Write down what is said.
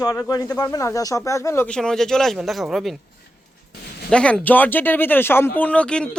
Order করে নিতে পারবেন। আর যারা শপে আসবেন, লোকেশন অনুযায়ী চলে আসবেন। দেখো রবিন, দেখেন জর্জেটের ভিতরে সম্পূর্ণ কিন্তু।